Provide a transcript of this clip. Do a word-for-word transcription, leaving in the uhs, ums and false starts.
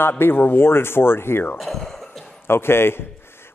Not be rewarded for it here. Okay?